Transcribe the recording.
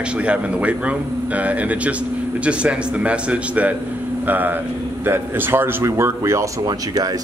Actually have in the weight room, and it just sends the message that as hard as we work, we also want you guys.